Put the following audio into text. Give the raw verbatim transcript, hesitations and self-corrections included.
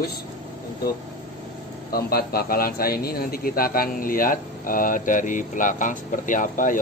Untuk keempat bakalan saya ini nanti kita akan lihat uh, dari belakang seperti apa ya.